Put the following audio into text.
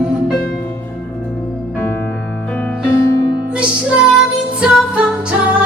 Myślami cofam czas.